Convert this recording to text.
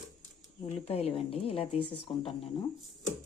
ఉల్లిపాయలు అండి ఇలా తీసేసుకుంటాను నేను.